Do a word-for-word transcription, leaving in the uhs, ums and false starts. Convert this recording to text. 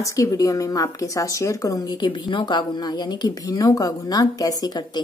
आज की वीडियो में मैं आपके साथ शेयर करूंगी कि भिन्नों का गुना यानी कि भिन्नों का गुना कैसे करते हैं।